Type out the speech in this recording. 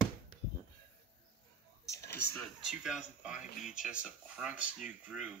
This is the 2005 VHS of Kronk's New Groove.